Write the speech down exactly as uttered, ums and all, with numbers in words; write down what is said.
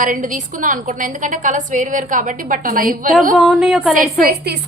రెండు తీసుకుందాం అనుకుంటున్నా, ఎందుకంటే కలర్స్ వేరు వేరు కాబట్టి. బట్ అలా ఎంత ఇవ్వరు. బాగున్నాయో colours. Set wise.